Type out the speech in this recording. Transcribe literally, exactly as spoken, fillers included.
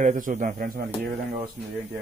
అయితే చూద్దాం ఫ్రెండ్స్, మనకి ఏ విధంగా వస్తుంది ఏంటి.